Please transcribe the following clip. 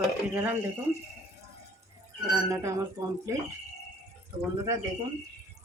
ফিরে এলাম, দেখুন রান্নাটা আমার কমপ্লিট। তো বন্ধুরা দেখুন।